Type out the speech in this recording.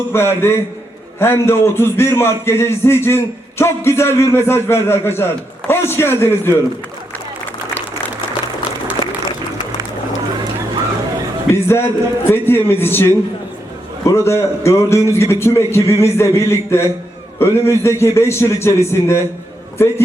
Verdi. Hem de 31 Mart gecesi için çok güzel bir mesaj verdi arkadaşlar. Hoş geldiniz diyorum. Bizler Fethiye'miz için burada gördüğünüz gibi tüm ekibimizle birlikte önümüzdeki 5 yıl içerisinde Fethiye